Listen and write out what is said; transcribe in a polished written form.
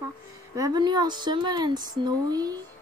We hebben nu al Summer en Snowy.